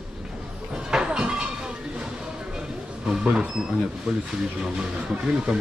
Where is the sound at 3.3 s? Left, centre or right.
Right.